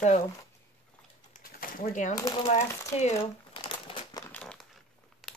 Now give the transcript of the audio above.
So we're down to the last two.